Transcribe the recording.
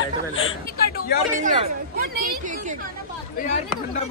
यार नहीं यार। वो नहीं खाना बाद में। यार ठंडा।